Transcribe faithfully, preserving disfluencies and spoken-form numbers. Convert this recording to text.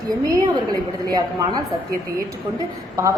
சத்தியமே அவர்களை விடுதலையாக்கும். ஆனால் சத்தியத்தை ஏற்றுக்கொண்டு பாவ.